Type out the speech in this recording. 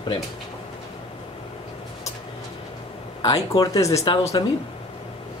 Suprema. Hay cortes de estados también.